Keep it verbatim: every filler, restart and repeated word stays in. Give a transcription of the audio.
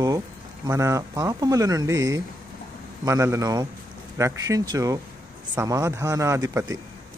మన పాపముల నుండి మనలను రక్షించు సమాధానాధిపతి.